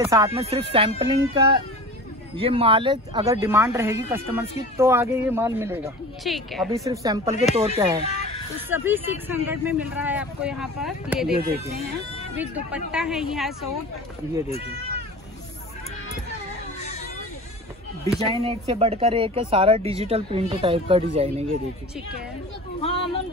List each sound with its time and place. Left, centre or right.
0.0 s speech: centre
11.6 s speech: centre
12.4 s speech: centre
18.3 s speech: centre
22.8 s speech: centre